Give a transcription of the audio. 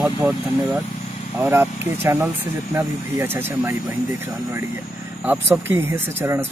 बहुत बहुत धन्यवाद। और आपके चैनल से जितना भी भैया चाचा माई बहन देख रहा बाड़ी है, आप सबकी यहीं से चरण।